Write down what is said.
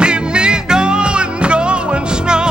Keep me going, going strong.